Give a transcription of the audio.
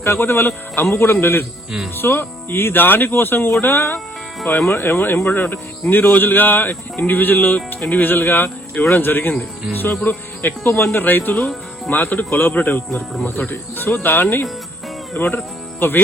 కాకపోతే వాళ్ళు అమ్ముకోవడం తెలియదు. సో ఈ దానికోసం కూడా ఏమంటారు, ఇన్ని రోజులుగా ఇండివిజువల్ గా ఇవ్వడం జరిగింది. సో ఇప్పుడు ఎక్కువ మంది రైతులు మాతోటి కొలాబరేట్ అవుతున్నారు ఇప్పుడు మాతోటి. సో దాన్ని ఏమంటారు, ఒక.